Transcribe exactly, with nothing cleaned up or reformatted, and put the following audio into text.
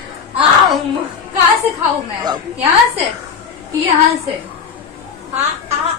कहाँ से खाऊं मैं? यहाँ से कि यहाँ से? आ, आ।